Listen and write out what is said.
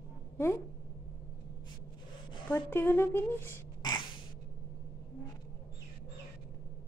Eh? Potty gonna finish?